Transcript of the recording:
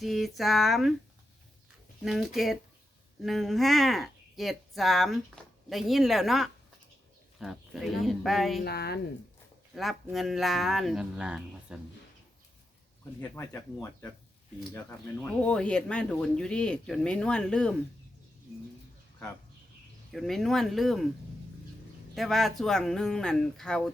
43 17 15 73ได้ยินแล้วเนาะ ครับก็ ได้ยินไป ล้าน รับเงินล้าน เงินล้านว่าซั่น เพิ่นเฮ็ดมาจากงวดจากปีแล้วครับแม่นวล โอ้เฮ็ดมาโดนอยู่ดิจนไม่นวลลืม อืมครับ จนไม่นวลลืม แต่ว่าช่วงหนึ่งนั่นเขา